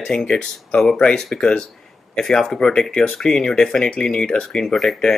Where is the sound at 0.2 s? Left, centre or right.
Centre.